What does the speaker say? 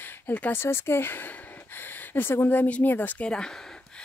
El caso es que el segundo de mis miedos, que era